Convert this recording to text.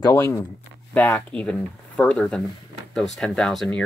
Going back even further than those 10,000 years.